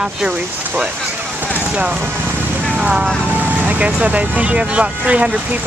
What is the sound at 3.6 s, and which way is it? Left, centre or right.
Speech, right.